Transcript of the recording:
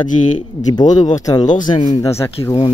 Die bodem wordt dan los en dan zak je gewoon.